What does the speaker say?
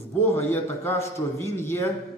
В Бога є така, що Він є.